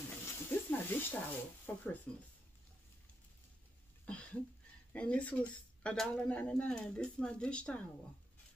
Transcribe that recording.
This is my dish towel for Christmas. And this was $1.99. This is my dish towel.